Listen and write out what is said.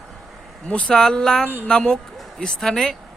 মুসাল্লান নামক স্থানে।